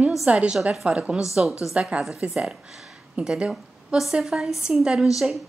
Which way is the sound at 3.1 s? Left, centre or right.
Centre.